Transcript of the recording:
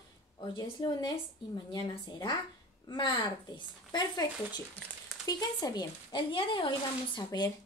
Hoy es lunes y mañana será martes. Perfecto, chicos. Fíjense bien, el día de hoy vamos a ver.